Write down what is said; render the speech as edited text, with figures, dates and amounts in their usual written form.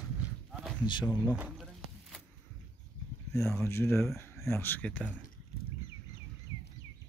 Inshaalloh buyog'i juda yaxshi ketadi.